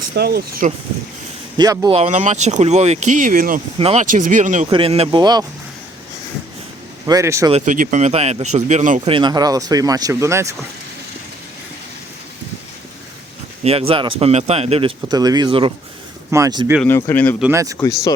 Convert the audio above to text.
Сталося, що я бував на матчах у Львові, Києві, ну, на матчах збірної України не бував. Вирішили тоді, пам'ятаєте, що збірна України грала свої матчі в Донецьку. Як зараз пам'ятаю, дивлюсь по телевізору матч збірної України в Донецьку і